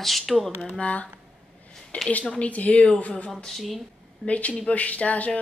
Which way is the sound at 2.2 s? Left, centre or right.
Left.